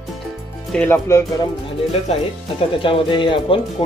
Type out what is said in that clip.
तेल आपलं गरम झालेलंच आहे. आता त्याच्यामध्ये हे आपण.